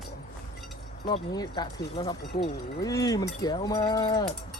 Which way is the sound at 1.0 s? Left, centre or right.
Centre.